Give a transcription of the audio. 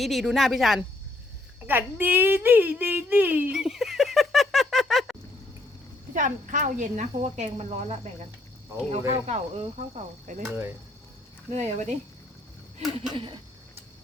ดีดูหน้าพี่ชัน อากาศดีดีดีดี พี่ชันข้าวเย็นนะเพราะว่าแกงมันร้อนละแบ่งกัน เอา เอาข้าวเก่าเออข้าวเก่าไปเลย เลย เหนื่อยอะวันนี้